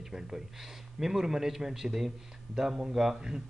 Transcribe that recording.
وایي. Memory management چې دی، دا مونږه.